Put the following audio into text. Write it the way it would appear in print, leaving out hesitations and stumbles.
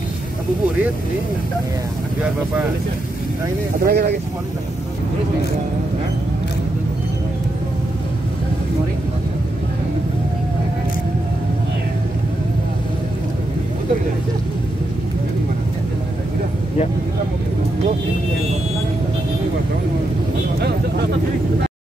Ngabuburit ini. Biar Bapak. Nah ini. Satu lagi. Hah? Muter ya? Ini gimana? Udah. Ya. Kita mau yuk. Ini wartawan.